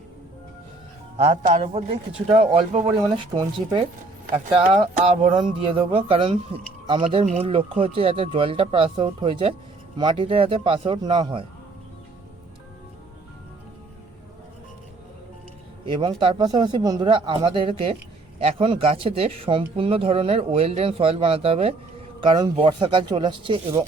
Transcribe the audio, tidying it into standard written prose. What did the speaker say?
আর তার উপর দিয়ে কিছুটা অল্প পরিমাণে স্টোন চিপের একটা আবরণ দিয়ে দেবো, কারণ আমাদের মূল লক্ষ্য হচ্ছে যাতে জলটা পাস আউট হয়ে যায়, মাটিতে যাতে পাস আউট না হয়। এবং তার পাশাপাশি বন্ধুরা, আমাদেরকে এখন গাছেতে সম্পূর্ণ ধরনের well drain soil বানাতে হবে, কারণ বর্ষাকাল চলে আসছে এবং